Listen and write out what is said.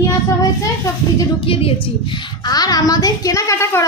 নিয়ে আসা হয়েছে, সব ফ্রিজে ঢুকিয়ে দিয়েছি। আর আমাদের কেনাকাটা করা।